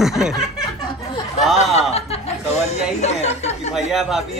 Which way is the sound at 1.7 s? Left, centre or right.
Centre.